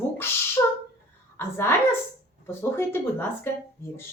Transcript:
Звук Ш. А зараз послухайте, будь ласка, вірш.